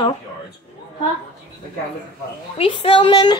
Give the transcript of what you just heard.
Huh? We filming.